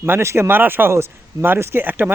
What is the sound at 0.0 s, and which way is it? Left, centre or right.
A man's voice, right.